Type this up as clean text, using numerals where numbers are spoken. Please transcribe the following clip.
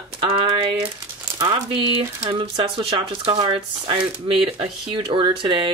I'm obsessed with Shop Jessica Hearts. I made a huge order today.